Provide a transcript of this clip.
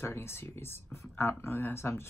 Starting a series. I don't know, guys. I'm just